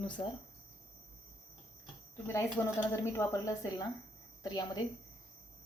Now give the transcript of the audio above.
नुसार. तुम्ही राईस बनवताना जर मीठ वापरलं असेल ना, तर यामध्ये.